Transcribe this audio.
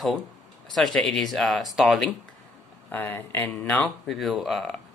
Tone such that it is stalling, and now we will